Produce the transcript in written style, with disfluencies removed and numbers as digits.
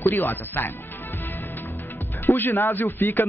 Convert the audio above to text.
Curiosa, Simon. O ginásio fica